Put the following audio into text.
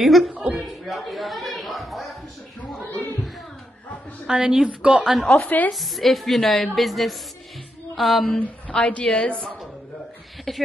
And then you've got an office if you know business ideas. If you're